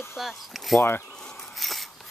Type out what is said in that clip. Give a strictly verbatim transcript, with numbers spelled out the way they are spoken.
Plus. Why?